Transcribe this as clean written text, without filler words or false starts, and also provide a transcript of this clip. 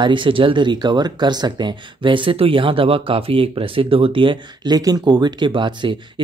से जल्द रिकवर कर सकते हैं। वैसे तो यहाँ दवा काफ़ी एक प्रसिद्ध होती है, लेकिन कोविड के बाद से।